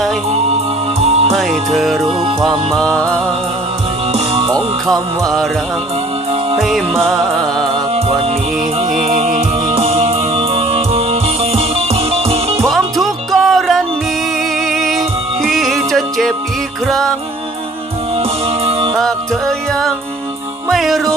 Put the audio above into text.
ให้เธอรู้ความหมายของคำว่ารัก ให้มากกว่านี้ พร้อมทุกกรณีที่จะเจ็บอีกครั้ง หากเธอยัง ไม่รู้